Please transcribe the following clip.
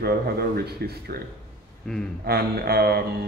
Has a rich history. And